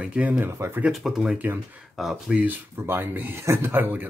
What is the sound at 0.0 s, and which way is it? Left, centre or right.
Speech, centre.